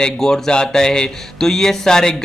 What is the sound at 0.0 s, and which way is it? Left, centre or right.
A man's voice, centre.